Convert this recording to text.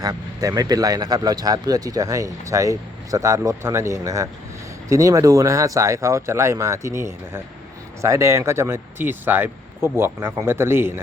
ครับแต่ไม่เป็นไรนะครับ เราชาร์จเพื่อที่จะให้ใช้สตาร์ทรถเท่านั้นเองนะฮะ ทีนี้มาดูนะฮะสายเขาจะไล่มาที่นี่นะฮะ สายแดงก็จะมาที่สายขั้วบวกนะของแบตเตอรี่นะ